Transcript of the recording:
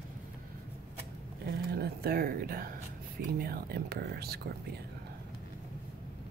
And a third female emperor scorpion.